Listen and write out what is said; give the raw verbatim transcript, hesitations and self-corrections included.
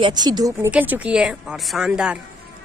अच्छी धूप निकल चुकी है और शानदार।